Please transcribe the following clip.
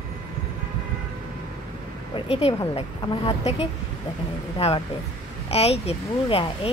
ওর এটাই ভালো লাগে। আমার হাতটাকে দেখেন, এই যে খাবার পেয়েছে, এই যে বুড়া।